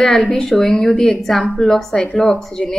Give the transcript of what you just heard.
I'll be showing you the example of cyclooxygenase.